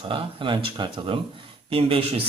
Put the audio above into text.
Hemen çıkartalım. 1500.